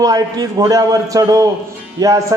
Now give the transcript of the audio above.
आयटीत घोड्यावर चढो या.